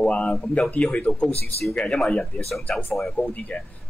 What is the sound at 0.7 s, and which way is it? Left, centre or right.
Speech, centre.